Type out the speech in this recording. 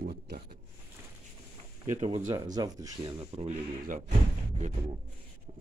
Вот так. Это вот завтрашнее направление, завтра к этому.